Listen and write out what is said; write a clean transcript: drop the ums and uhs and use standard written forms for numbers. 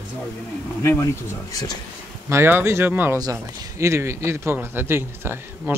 Zalege nema, nema ni tu zalege, sačekaj. Ma ja vidio malo zalege. Idi pogledaj, digni taj. Možda.